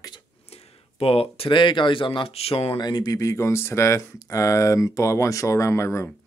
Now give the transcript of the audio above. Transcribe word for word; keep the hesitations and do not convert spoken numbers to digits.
But today, guys, I'm not showing any B B guns today, um, but I want to show around my room.